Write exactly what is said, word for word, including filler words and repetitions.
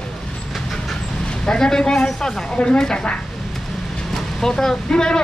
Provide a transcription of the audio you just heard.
来遮买我海产啦，啊无你欲食啥？好的，你买无？